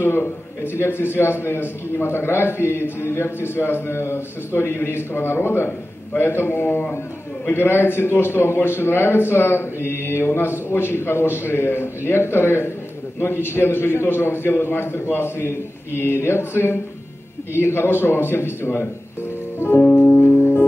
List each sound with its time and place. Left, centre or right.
0.0 s a man's voice: left
19.8 s music: left